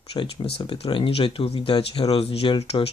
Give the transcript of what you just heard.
Przejdźmy sobie trochę niżej, tu widać rozdzielczość.